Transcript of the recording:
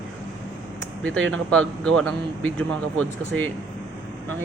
Di tayo nakapaggawa ng video, mga ka-foods, kasi.